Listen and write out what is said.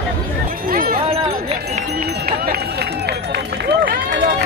Voilà, merci.